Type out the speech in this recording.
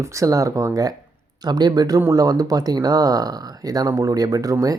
Gifts எல்லாம் இருக்கும் அங்கே. அப்படியே பெட்ரூம் உள்ளே வந்து பார்த்தீங்கன்னா இதான் நம்மளுடைய பெட்ரூமு.